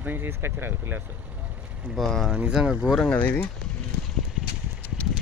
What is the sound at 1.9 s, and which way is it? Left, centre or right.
Speech, centre.